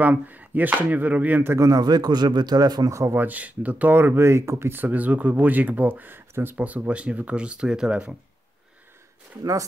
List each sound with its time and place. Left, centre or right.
0.0 s speech: right
1.6 s speech: right
3.2 s speech: right
9.4 s speech: right